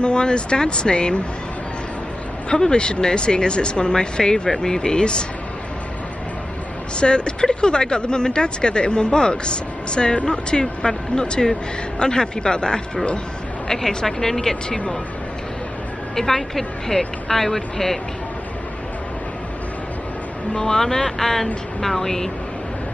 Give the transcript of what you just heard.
Moana's dad's name. Probably should know, seeing as it's one of my favourite movies. So it's pretty cool that I got the mum and dad together in one box. So not too bad, not too unhappy about that after all. Okay, so I can only get two more. If I could pick, I would pick Moana and Maui.